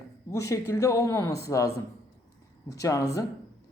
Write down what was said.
Bu şekilde olmaması lazım bıçağınızın.